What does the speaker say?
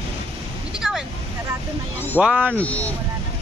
Hindi ka, Wen. Sarado na yan. One.